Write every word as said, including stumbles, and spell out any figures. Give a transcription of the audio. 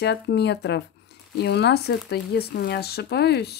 Метров. И у нас это, если не ошибаюсь,